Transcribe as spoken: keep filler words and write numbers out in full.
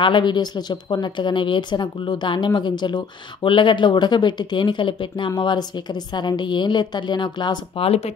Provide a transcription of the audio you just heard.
చాలా వీడియోస్లో చెప్పుకున్నట్లుగానే వేరుశెనగ గుళ్ళు, దానిమ్మ గింజలు, ఉల్లగడ్డలు ఉడకబెట్టి తేనె కలిపెట్టిన అమ్మవారు స్వీకరిస్తారండి. ఏం లేదు తల్లి అని ఒక గ్లాసు పాలు పెట్టి.